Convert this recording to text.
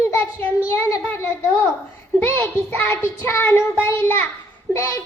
सुंदर शमियान भरलं तो भेटीसाठी छान उभारीला. भेट.